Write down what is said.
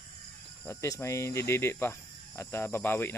At least may dididi pa at babawi na.